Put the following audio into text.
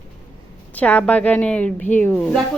চা বাগানের ভিউ।